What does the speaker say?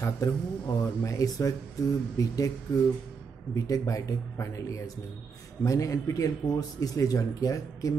छात्र हूँ और मैं इस वक्त BTech biotech final years में हूँ। मैंने NPTEL course इसलिए ज्वाइन किया कि।